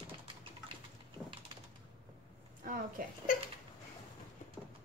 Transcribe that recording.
Oh, okay.